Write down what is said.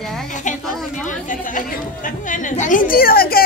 Está bien chido, ¿qué?